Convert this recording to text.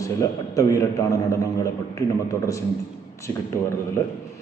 சில அட்டவீரட்டான நடனங்களை பற்றி நம்ம தொடர் செஞ்சுக்கிட்டு வர்றதில்.